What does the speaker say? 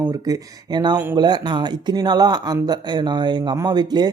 இருக்குது. ஏன்னா உங்களை நான் இத்தனை நாளாக நான் எங்கள் அம்மா வீட்டிலே.